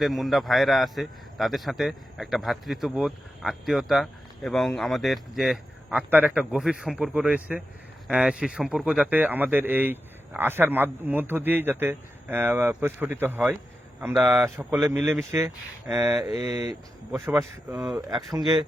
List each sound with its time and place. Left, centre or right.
0.0 s a man's voice: centre